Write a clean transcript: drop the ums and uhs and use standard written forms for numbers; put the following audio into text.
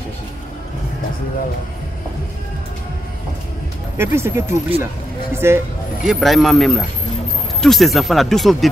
Et puis ce que tu oublies là, tu sais, vieux Brahima même là, tous ces enfants là, tous sont.